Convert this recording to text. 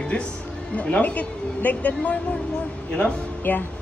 This? Enough? No, Make it like that more, more, more. Enough? Yeah.